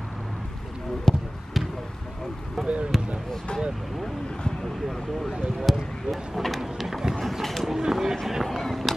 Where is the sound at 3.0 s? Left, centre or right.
Centre.